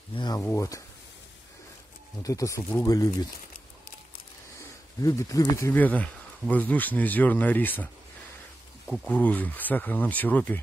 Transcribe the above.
А вот. Вот это супруга любит. Любит, любит, ребята, воздушные зерна риса, кукурузы в сахарном сиропе.